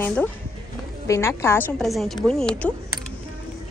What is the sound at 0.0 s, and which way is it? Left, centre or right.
A woman's voice, centre.